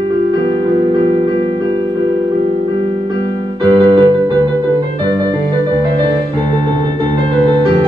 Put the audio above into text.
(no speech)